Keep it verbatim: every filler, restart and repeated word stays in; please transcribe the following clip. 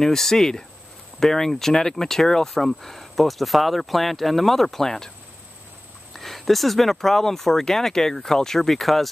New seed, bearing genetic material from both the father plant and the mother plant. This has been a problem for organic agriculture because